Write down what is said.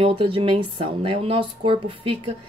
Outra dimensão, né? O nosso corpo fica.